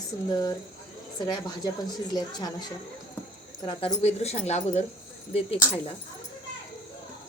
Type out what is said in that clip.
सुंदर सगळ्या भाज्या पण शिजल्यात छान अशा. तर आता ऋग्वेद ऋषांगला अगोदर देते खायला.